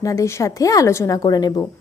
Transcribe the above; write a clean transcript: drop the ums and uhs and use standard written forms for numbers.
আপনাদের সাথে আলোচনা করে নেব।